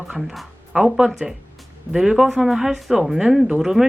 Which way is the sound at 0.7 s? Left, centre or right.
Centre.